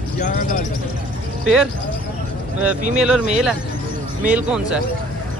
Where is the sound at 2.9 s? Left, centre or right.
Centre.